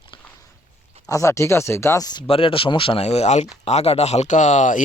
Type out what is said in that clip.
আচ্ছা ঠিক আছে, গাছ বাড়ির একটা সমস্যা নাই, ওই আগাটা হালকা।